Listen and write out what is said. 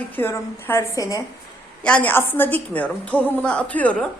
Dikiyorum her sene. Yani aslında dikmiyorum. Tohumunu atıyorum.